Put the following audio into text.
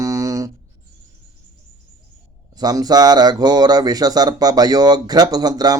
సంసారఘోర విషసర్పభయోఘ్ర.